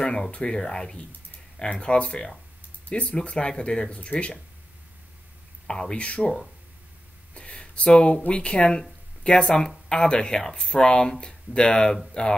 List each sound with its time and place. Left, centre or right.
0.0 s speech: left
5.7 s speech: centre
7.3 s a sound: left
8.2 s speech: left